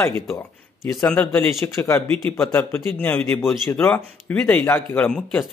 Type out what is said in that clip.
ಆಗಿತ್ತು. ಈ ಸಂದರ್ಭದಲ್ಲಿ ಶಿಕ್ಷಕ ಬಿಟಿ ಪತ್ತರ್ ಪ್ರತಿಜ್ಞಾವಿಧಿ ಬೋಧಿಸಿದರು. ವಿವಿಧ ಇಲಾಖೆಗಳ ಮುಖ್ಯಸ್ಥರು.